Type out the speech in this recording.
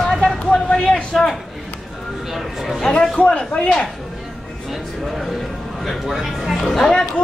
I got a quarter right here, sir. I got a quarter right here. I got a quarter.